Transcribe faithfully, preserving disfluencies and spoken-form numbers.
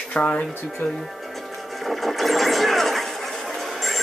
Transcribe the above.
Trying to kill you.